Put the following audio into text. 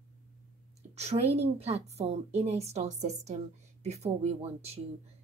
training platform in a star system before we want to